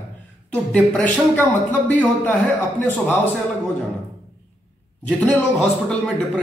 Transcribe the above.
तो डिप्रेशन का मतलब भी होता है अपने स्वभाव से अलग हो जाना। जितने लोग हॉस्पिटल में डिप्रेशन